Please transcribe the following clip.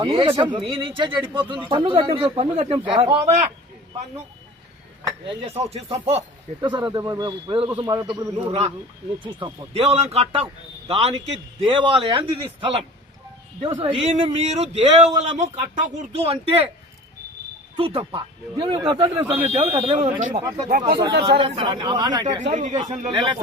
దేశం మీ నుంచే చెడిపోతుంది. పన్ను కట్టాం సార్, పన్ను కట్టాం సార్. పోవే. పన్ను ఏం చేస్తావు చూస్తాం పో. ఎట్లా సార్ అంటే మేము పేదల కోసం మాట్లాడేటప్పుడు మీరు నువ్వు రా, నువ్వు చూస్తాం పో. దేవాలయం కట్టకు, దానికి దేవాలయాన్ని ఇది స్థలం. దేవస్థానం. దీన్ని మీరు దేవాలయము కట్టకూడదు అంటే చూద్దాం పా. దేవుడు యొక్క అర్థం లేదు సార్, మేము దేవుడు కట్టలేము సార్. మా కోసం సార్, సార్.